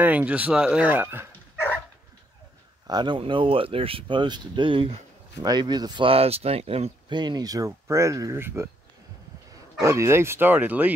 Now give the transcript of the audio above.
Just like that. I don't know what they're supposed to do. Maybe the flies think them pennies are predators, but buddy, they've started leaving.